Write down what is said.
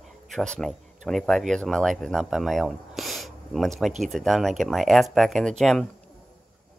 Trust me, 25 years of my life is not by my own. Once my teeth are done, I get my ass back in the gym.